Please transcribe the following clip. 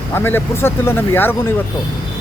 ಆಮೇಲೆ ಪುರ್ಸೊತ್ತಿಲ್ಲ ನಮ್ಗೆ ಯಾರಿಗೂ ಇವತ್ತು.